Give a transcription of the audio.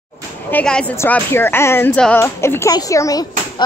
Hey guys, it's Rob here, and if you can't hear me,